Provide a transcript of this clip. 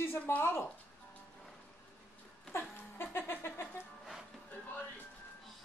She's a model. Hey, buddy.